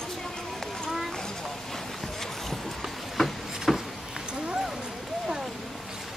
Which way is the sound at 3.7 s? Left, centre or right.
Centre.